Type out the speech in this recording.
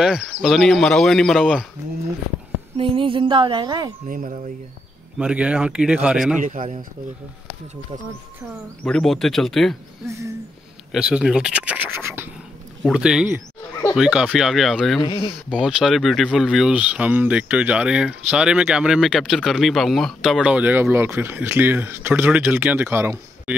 है, पता नहीं है मरा हुआ है नहीं मरा हुआ। नहीं नहीं, जिंदा हो जाएगा ये। नहीं मरा हुआ ही है, मर गया है। हाँ, कीड़े खा रहे हैं ना, कीड़े खा रहे हैं उसको, देखो छोटा सा। अच्छा। बड़े बहुत तेज चलते हैं, ऐसे निकलते उड़ते हैं ये। वही काफ़ी आगे आ गए हम। बहुत सारे ब्यूटीफुल व्यूज़ हम देखते हुए जा रहे हैं। सारे मैं कैमरे में कैप्चर कर नहीं पाऊंगा, इतना बड़ा हो जाएगा ब्लॉग फिर, इसलिए थोड़ी थोड़ी झलकियाँ दिखा रहा हूँ।